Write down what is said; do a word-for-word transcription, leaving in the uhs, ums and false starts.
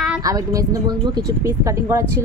আমি একটু মেশিনে বসবো, কিছু পিস কাটিং করার ছিল।